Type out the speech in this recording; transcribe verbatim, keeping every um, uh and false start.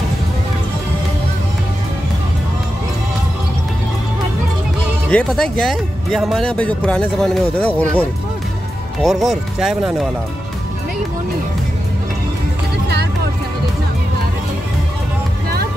ये पता है क्या है? ये हमारे यहाँ पे जो पुराने ज़माने में होता था, गोर गोर गोर गोर चाय बनाने वाला। नहीं, वो नहीं है, ये तो फ्लावर पॉट्स है, वो देखना।